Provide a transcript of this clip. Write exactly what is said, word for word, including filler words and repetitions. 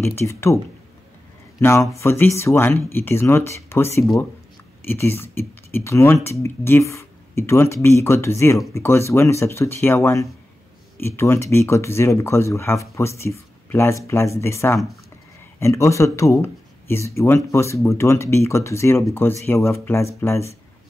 Negative two. Now for this one, it is not possible, it is it, it won't give, it won't be equal to zero, because when we substitute here one, it won't be equal to zero because we have positive plus plus the sum. And also two is, it won't possible, it won't be equal to zero because here we have plus plus.